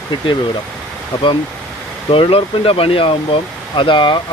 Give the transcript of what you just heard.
കിട്ടിയ വിവരം. അപ്പം തൊഴിലുറപ്പിന്റെ പണിയാകുമ്പം അത്.